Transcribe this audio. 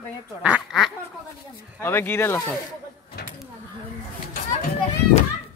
अबे गिरे लसन।